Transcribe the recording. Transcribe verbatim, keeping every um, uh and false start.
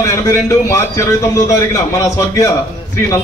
ఎనభై రెండు మార్చి ఇరవై తొమ్మిదో తారీఖున మన స్వర్గీయ శ్రీ.